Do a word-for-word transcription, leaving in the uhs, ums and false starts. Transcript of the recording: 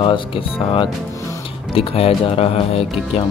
के साथ दिखाया जा रहा है कि क्या।